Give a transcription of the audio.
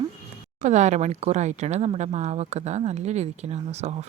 അപ്പോൾ അത് അരമണിക്കൂറായിട്ടുണ്ട്. നമ്മുടെ മാവൊക്കെ ഇതാ നല്ല രീതിക്ക് ഒന്ന് സോഫ്റ്റ്.